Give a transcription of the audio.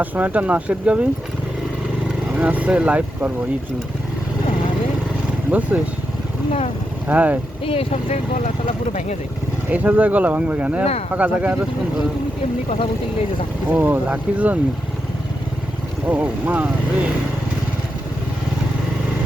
সময় একটা নাশিদ গাবি, আমি আজকে লাইভ করবো ইউটিউব, আরে বুঝছিস? না। হ্যাঁ। এই সব জায়গায় গলা টলা পুরো ভেঙে যায়। এইসব জায়গায় গলা ভাঙবে কেন? না, ফাঁকা জায়গায় আরো সুন্দর। তুমি কি এমনি কথা বলতে গেলে এই যে ঝাঁকি। ও ঝাঁকির জন্য। ও মা রে।